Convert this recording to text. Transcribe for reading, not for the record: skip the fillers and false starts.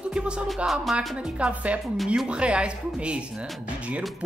Do que você alugar uma máquina de café por R$ 1.000 por mês, né? De dinheiro